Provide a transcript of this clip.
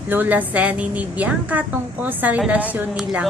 Lola Zenny ni Bianca tungkol sa relasyon nila.